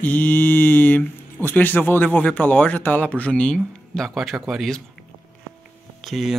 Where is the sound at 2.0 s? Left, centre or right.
Left; by 4.6 s centre.